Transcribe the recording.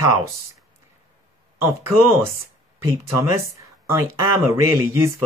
House. Of course, peeped Thomas. I am a really useful.